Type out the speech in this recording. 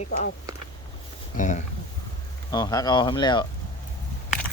ก็เอา เอาหักเอาให้มันแล้ว